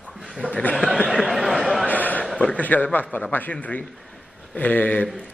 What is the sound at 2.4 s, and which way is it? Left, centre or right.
Speech, left.